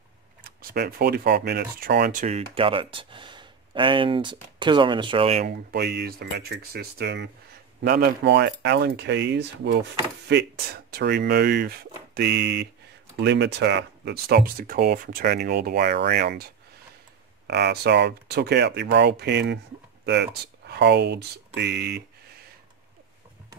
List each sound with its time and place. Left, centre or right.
0.4 s speech: right
2.2 s speech: right
5.4 s speech: right